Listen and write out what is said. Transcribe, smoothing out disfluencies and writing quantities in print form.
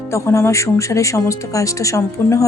তখন আমার সংসারের সমস্ত কাজটা সম্পূর্ণ হবে।